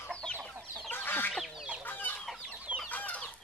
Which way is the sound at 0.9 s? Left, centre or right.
Left.